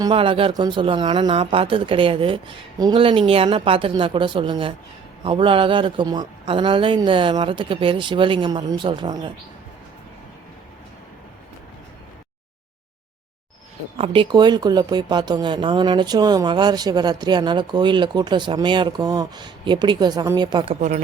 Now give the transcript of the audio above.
ரொம்ப அழகாக இருக்கும்னு சொல்லுவாங்க. ஆனால் நான் பார்த்தது கிடையாது. உங்களை நீங்கள் யாருன்னா பார்த்துருந்தா கூட சொல்லுங்கள். அவ்வளோ அழகாக இருக்குமா. அதனால தான் இந்த மரத்துக்கு பேர் சிவலிங்க மரம்னு சொல்கிறாங்க. அப்படியே கோயிலுக்குள்ளே போய் பார்த்தோங்க. நாங்கள் நினச்சோம் மகா சிவராத்திரி, அதனால் கோயிலில் கூட்டம் செம்மையாக இருக்கும், எப்படி சாமியை பார்க்க போகிறோன்னு.